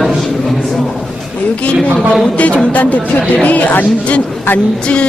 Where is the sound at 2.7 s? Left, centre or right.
Left.